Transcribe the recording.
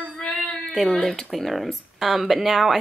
They live to clean their rooms. But now I